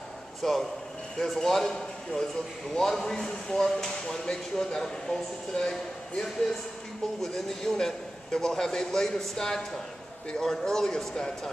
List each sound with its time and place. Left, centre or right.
0.4 s speech: centre